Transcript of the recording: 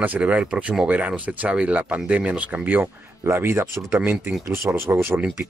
A celebrar el próximo verano. Usted sabe, la pandemia nos cambió la vida absolutamente, incluso a los Juegos Olímpicos.